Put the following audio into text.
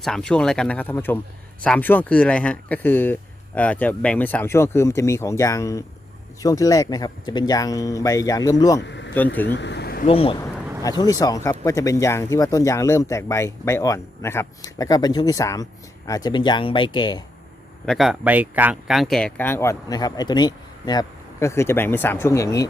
3 ช่วงแล้วกันนะครับท่านผู้ชม 3 ช่วงคืออะไรฮะก็คือ จะแบ่งเป็น 3 ช่วงคือมันจะมีของยาง ช่วงที่แรกนะครับ จะเป็นยางใบยางเริ่มร่วงจนถึงร่วงหมดช่วงที่2ครับก็จะเป็นยางที่ว่าต้นยางเริ่มแตกใบใบอ่อนนะครับ แล้วก็เป็นช่วงที่3อาจจะเป็นยางใบแก่ แล้วก็ใบกลางกลางแก่กลางอ่อนนะครับไอ้ตัวนี้นะครับก็คือจะแบ่งเป็น 3 ช่วงอย่างนี้